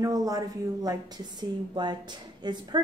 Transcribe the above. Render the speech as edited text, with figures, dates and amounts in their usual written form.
I know a lot of you like to see what is purchased.